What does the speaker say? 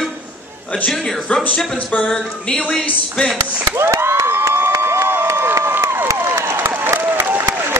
A junior from Shippensburg, Neely Spence.